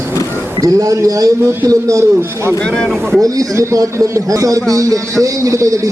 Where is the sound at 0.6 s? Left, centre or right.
Right.